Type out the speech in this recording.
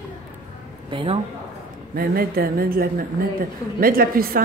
Ben non. Mais mets de la puissance.